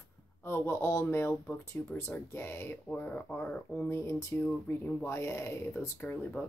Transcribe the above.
oh, well, all male booktubers are gay or are only into reading YA, those girly books.